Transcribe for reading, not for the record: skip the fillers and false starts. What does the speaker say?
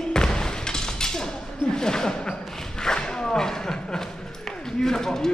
Oh, beautiful.